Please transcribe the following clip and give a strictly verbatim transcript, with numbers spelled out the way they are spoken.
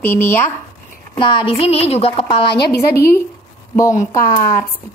Ini ya. Nah, di sini juga kepalanya bisa dibongkar.